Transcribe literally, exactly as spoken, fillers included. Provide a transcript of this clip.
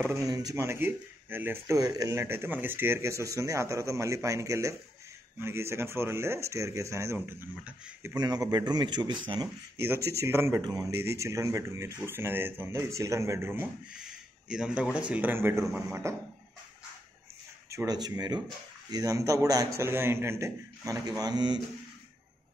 నుంచి మనకి లెఫ్ట్ వెళ్ళినట్టయితే మనకి స్టేర్ కేస్ వస్తుంది. ఆ తర్వాత మళ్ళీ పైనకి వెళ్ళే మనకి సెకండ్ ఫ్లోర్ వెళ్ళే స్టేర్ కేస్ అనేది ఉంటుంది అనమాట. ఇప్పుడు నేను ఒక బెడ్రూమ్ మీకు చూపిస్తాను. ఇది వచ్చి చిల్డ్రన్ బెడ్రూమ్ అండి. ఇది చిల్డ్రన్ బెడ్రూమ్, మీరు చూస్తున్నది ఏదైతే ఉందో ఇది చిల్డ్రన్ బెడ్రూమ్. ఇదంతా కూడా చిల్డ్రన్ బెడ్రూమ్ అనమాట. చూడొచ్చు మీరు. ఇదంతా కూడా యాక్చువల్గా ఏంటంటే మనకి వన్.